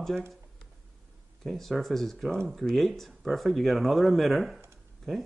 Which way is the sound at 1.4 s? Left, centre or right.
Centre.